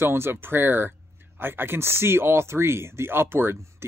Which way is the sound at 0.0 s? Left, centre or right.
Right.